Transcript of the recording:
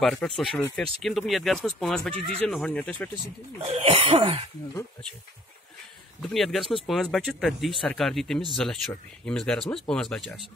پٮ۪ٹھ social welfare scheme. دوٚپُن یَتھ گرس منٛز پانٛژھ بچہِ دیٖزِ نہٕ نیٹس پٮ۪ٹھ۔ اچھا، دوٚپُن یَتھ گرس منٛز پانٛژھ بچہِ، تَتھ دی سرکار دی تٔمِس 2 لچھ رۄپیہِ، ییٚمِس گرس منٛز پانٛژھ بچہِ آسن۔